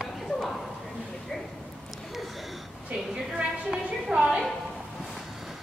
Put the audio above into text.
Don't get to walk, turn, canter, canter. Change your direction as you're trotting.